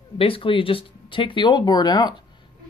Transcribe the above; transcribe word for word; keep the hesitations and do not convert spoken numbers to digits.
Basically, you just take the old board out.